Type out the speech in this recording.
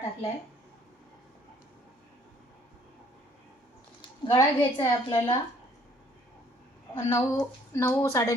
टाकलाय. गळा घ्यायचा आहे आपल्याला 9, 9 साडे.